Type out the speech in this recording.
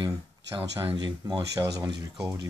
Channel changing, my shows I wanted to record.